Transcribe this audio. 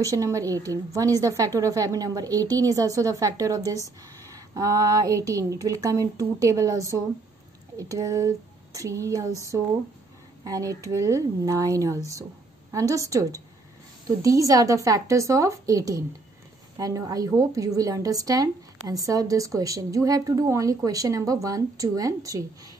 Question number 18. 1 is the factor of every number. 18 is also the factor of this 18. It will come in 2 table also. It will 3 also, and it will 9 also. Understood? So these are the factors of 18. And I hope you will understand and solve this question. You have to do only question number 1, 2 and 3.